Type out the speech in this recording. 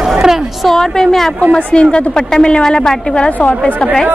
100 रुपये में आपको मसलिन का दुपट्टा मिलने वाला, बाटिक वाला, 100 रुपये इसका प्राइस।